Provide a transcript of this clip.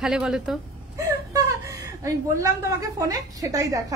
দেখালে বলো তো? আমি বললাম তোমাকে ফোনে, সেটাই দেখা।